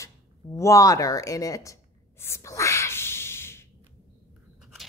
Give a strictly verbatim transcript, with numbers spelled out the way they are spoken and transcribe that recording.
Water in it. Splash!